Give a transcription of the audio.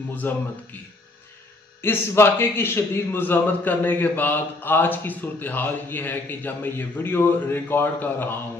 मज़म्मत की। इस वाक़े की शदीद मज़म्मत करने के बाद आज की सूरत हाल ये है कि जब मैं ये वीडियो रिकॉर्ड कर रहा हूँ।